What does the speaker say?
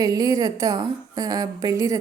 ಬೆಳ್ಳಿ ರಥ.